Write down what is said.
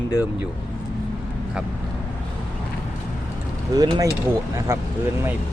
เดิมๆอยู่ ครับ พื้นไม่ผุนะครับ พื้นไม่